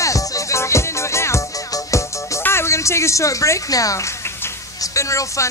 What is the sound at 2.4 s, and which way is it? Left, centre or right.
Speech, left.